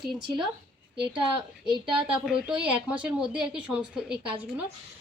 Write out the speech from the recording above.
Tin ছিল, এটা এটা তারপর ওইটা, ওই এক মাসের মধ্যে আর কি সমস্ত এই কাজগুলো।